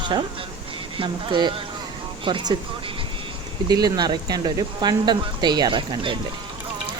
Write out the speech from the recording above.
നമുക്ക് കുറച്ച് ഇതിൽ നിറയ്ക്കേണ്ട ഒരു പണ്ടം തയ്യാറാക്കേണ്ടതുണ്ട്.